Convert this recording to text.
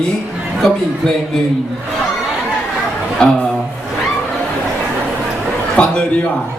นี้ก็มีอีกเพลงหนึ่ง ฟังเลยดีกว่า